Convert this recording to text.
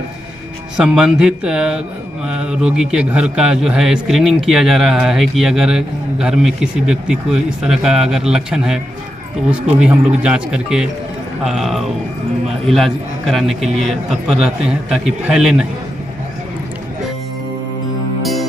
संबंधित रोगी के घर का जो है स्क्रीनिंग किया जा रहा है कि अगर घर में किसी व्यक्ति को इस तरह का अगर लक्षण है तो उसको भी हम लोग जांच करके इलाज कराने के लिए तत्पर रहते हैं ताकि फैले नहीं।